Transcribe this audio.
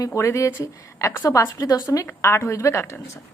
করে দিয়েছি, 162.8 হয়ে যাবে কারেক্ট অ্যান্সার।